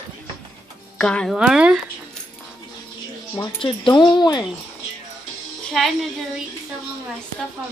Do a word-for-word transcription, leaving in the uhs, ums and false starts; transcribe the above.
Skylar, what you doing? Trying to delete some of my stuff on.